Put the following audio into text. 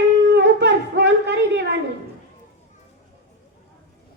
ઉપર ફોન કરી દેવાની.